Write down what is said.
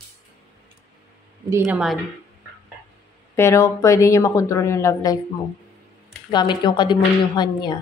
Hindi naman. Pero pwede niya makontrol yung love life mo gamit yung kademonyuhan niya.